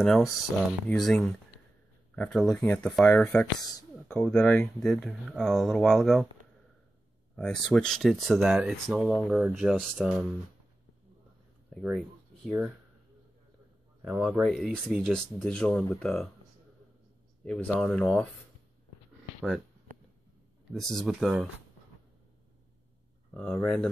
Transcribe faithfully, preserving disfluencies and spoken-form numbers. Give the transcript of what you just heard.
Else, um, using, after looking at the fire effects code that I did a little while ago, I switched it so that it's no longer just um, like right here, analog write. It used to be just digital and with the, it was on and off, but this is with the uh, random.